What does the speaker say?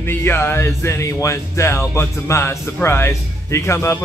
In the eyes, and he went down, but to my surprise, he come up.